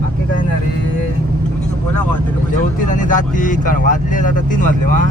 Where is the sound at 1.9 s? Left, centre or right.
Centre.